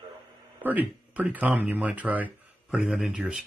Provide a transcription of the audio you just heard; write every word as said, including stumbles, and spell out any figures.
Pretty, pretty common. You might try putting that into your